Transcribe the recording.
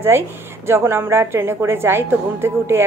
যাই যখন আমরা ট্রেনে করে যাই। তো ঘুম থেকে উঠে।